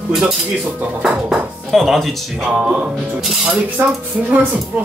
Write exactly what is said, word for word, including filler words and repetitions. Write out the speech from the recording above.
의자 두 개 있었잖아. 하나 어디 갔어? 하나 나한테 있지. 아, 아니 그냥 궁금해서 물어.